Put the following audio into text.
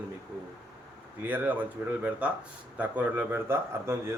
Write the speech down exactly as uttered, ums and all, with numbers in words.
మీకు క్లియర్గా మంచి వీడియోలు పెడతా, తక్కువ రేట్లో పెడతా, అర్థం.